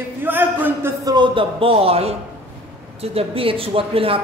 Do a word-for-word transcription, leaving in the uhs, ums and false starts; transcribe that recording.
If you are going to throw the ball to the beach, what will happen?